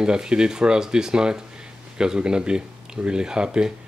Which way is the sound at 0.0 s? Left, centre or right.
Centre.